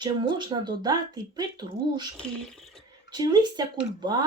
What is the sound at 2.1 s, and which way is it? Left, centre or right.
Speech, centre.